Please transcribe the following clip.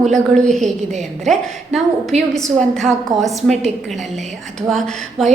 ಮೂಲಗಳು ಹೇಗಿದೆ ಅಂದರೆ, ನಾವು ಉಪಯೋಗಿಸುವಂತಹ ಕಾಸ್ಮೆಟಿಕ್ಗಳಲ್ಲಿ ಅಥವಾ.